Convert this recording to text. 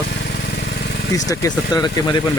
30%, 70%मध्ये पण.